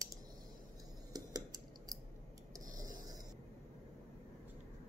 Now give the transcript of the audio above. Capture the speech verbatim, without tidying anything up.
(no speech)